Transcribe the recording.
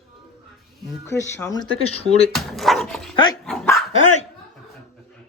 মুখের সামনে থেকে সরে। এই, এই!